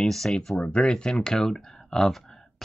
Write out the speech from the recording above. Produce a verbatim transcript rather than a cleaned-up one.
Save for a very thin coat of